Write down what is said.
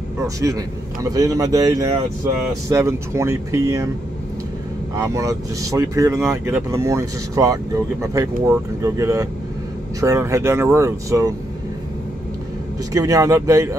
Oh, excuse me. I'm at the end of my day now. It's 7:20 p.m. I'm going to just sleep here tonight, get up in the morning, 6 o'clock, go get my paperwork, and go get a trailer and head down the road. So, just giving y'all an update.